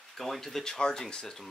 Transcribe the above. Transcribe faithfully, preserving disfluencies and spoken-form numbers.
Going to the charging system.